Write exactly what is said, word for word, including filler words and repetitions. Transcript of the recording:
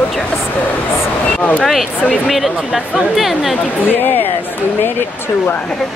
Dresses. All right, so we've made it to La Fontana di Trevi. Yes, we made it to uh,